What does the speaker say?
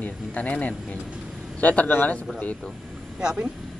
Dia minta nenen kayaknya. Saya terdengarnya seperti itu. Ya apa ini?